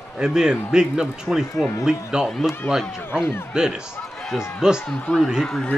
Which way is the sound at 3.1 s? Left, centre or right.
Left.